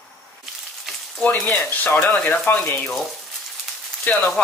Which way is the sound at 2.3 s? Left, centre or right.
Left.